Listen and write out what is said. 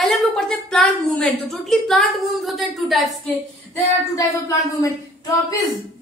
पहले हम लोग पढ़ते हैं प्लांट मूवमेंट। तो totally plant movement होते हैं टू टाइप्स के। There are two types of plant movement, tropism।